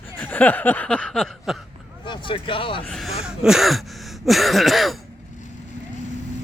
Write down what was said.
Poczekała.